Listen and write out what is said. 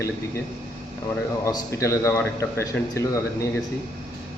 দিকে। আমার হসপিটালে যাওয়ার একটা পেশেন্ট ছিল, তাদের নিয়ে গেছি।